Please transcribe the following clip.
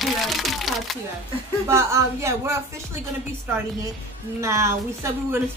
But yeah, we're officially going to be starting it now. We said we were going to